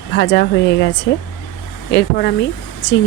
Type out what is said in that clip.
ভাজা হয়ে গেছে। এরপর আমি চিংড়ি।